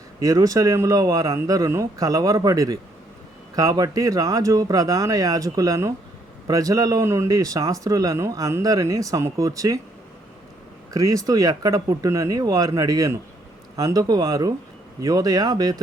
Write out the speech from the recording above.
యెరూషలేములో వారందరూ కలవరపడిరి. కాబట్టి రాజు ప్రధాన యాజకులను, ప్రజలలో నుండి శాస్త్రులను అందరినీ సమకూర్చి క్రీస్తు ఎక్కడ పుట్టునని వారిని అడిగెను. అందుకు వారు, యూదయ.